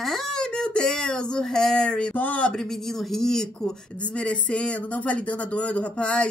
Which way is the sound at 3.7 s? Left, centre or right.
Left.